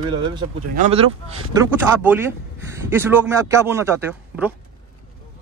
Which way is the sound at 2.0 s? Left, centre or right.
Centre.